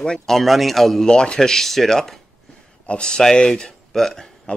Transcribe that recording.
I'm running a lightish setup. I've saved, but